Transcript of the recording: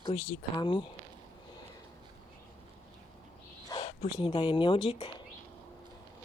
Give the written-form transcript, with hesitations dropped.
Goździkami. Później daję miodzik.